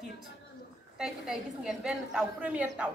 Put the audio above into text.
Tiit tey ci tey gis ngeen benn taw, première taw.